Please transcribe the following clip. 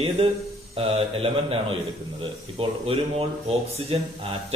ഏത് എലമെന്റ് ആണോ എടുക്കുന്നത്, ഇപ്പോൾ ഒരു മോൾ ഓക്സിജൻ ആറ്റം.